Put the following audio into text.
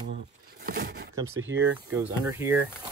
Comes to here, goes under here.